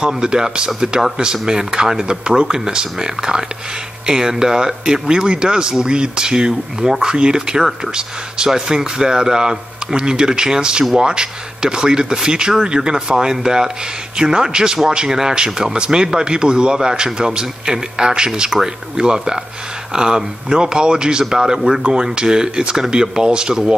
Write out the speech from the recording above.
Plumb the depths of the darkness of mankind and the brokenness of mankind. And it really does lead to more creative characters. So I think that when you get a chance to watch Depleted the Feature, you're going to find that you're not just watching an action film. It's made by people who love action films, and action is great. We love that. No apologies about it. It's going to be a balls to the wall.